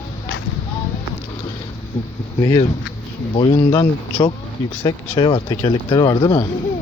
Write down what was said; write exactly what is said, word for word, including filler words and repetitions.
Nehir boyundan çok yüksek şey var, tekerlekleri var, değil mi?